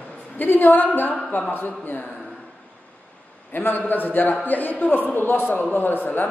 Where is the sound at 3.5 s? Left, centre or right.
Left.